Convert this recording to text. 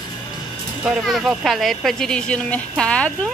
Agora eu vou levar o Caleb pra dirigir no mercado.